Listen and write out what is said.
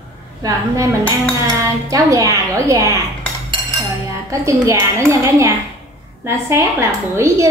Rồi hôm nay mình ăn cháo gà, gỏi gà, rồi có chân gà nữa nha cả nhà. La sát là bưởi với.